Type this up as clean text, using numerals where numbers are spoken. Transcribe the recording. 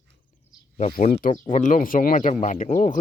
ถ้าฝนตกฝนลงส่งมาจักบาดนี่ โอ้